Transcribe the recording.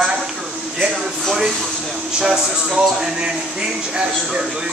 Get your footing, chest is tall, and then hinge at your hip.